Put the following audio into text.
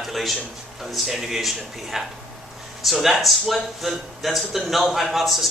Calculation of the standard deviation of p hat. So that's what the null hypothesis.